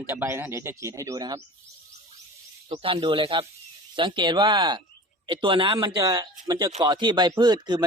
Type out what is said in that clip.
จะใบนะเดี๋ยวจะฉีดให้ดูนะครับ ทุกท่านดูเลยครับ สังเกตว่าไอตัวน้ำมันจะเกาะที่ใบพืชคือมัน